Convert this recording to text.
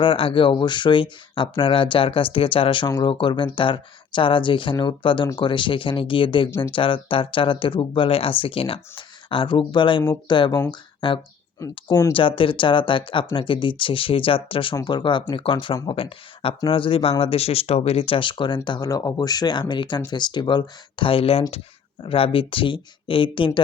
আগে অবশ্যই আপনারা যার কাছ থেকে চারা সংগ্রহ করবেন তার চারা যেখানে উৎপাদন করে সেখানে গিয়ে দেখবেন তার চারাতে রোগবালাই আছে কিনা। আর রোগবালাই মুক্ত এবং কোন জাতের চারা তা আপনাকে দিচ্ছে সেই জাতটা সম্পর্কে আপনি কনফার্ম হবেন। আপনারা যদি বাংলাদেশে স্ট্রবেরি চাষ করেন তাহলে অবশ্যই আমেরিকান ফেস্টিভ্যাল, থাইল্যান্ড, রাবি 3 এই তিনটা।